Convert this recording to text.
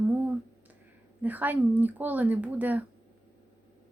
Тому нехай ніколи не буде.